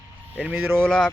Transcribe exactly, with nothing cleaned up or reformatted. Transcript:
ఎనిమిది రోజుల.